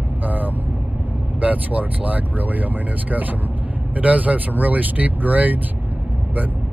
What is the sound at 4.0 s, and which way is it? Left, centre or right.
Speech, right.